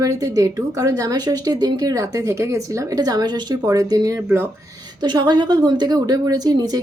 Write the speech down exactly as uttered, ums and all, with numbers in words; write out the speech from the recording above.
বাড়িতে day to, কারণ জামাই ষষ্ঠীর দিনকে রাতে থেকে গেছিলাম। এটা জামাই ষষ্ঠীর পরের দিনের ব্লগ। তো সকাল সকাল ঘুম থেকে উঠে পড়েছি, নিচে।